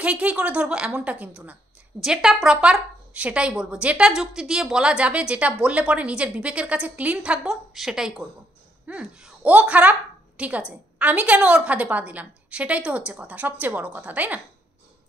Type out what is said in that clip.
খেই খেই করে ধরবো এমনটা কিন্তু না। যেটা প্রপার সেটাই বলবো, যেটা যুক্তি দিয়ে বলা যাবে, যেটা বললে পরে নিজের বিবেকের কাছে ক্লিন থাকবো সেটাই করব। ও খারাপ, ঠিক আছে, আমি কেন ওর ফাঁদে পা দিলাম, সেটাই তো হচ্ছে কথা, সবচেয়ে বড় কথা, তাই না?